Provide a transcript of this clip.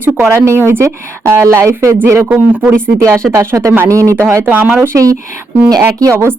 কিছু করার নেই, ওই যে লাইফে যেরকম পরিস্থিতি আসে তার সাথে মানিয়ে নিতে হয়। তো আমারও সেই একই অবস্থা।